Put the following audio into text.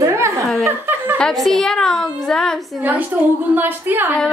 Evet. Hepsi yer ama güzel hepsini. Ya işte olgunlaştı yani.